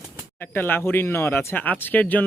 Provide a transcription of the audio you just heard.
একটা লাহোরির নর আছে আজকের জন্য।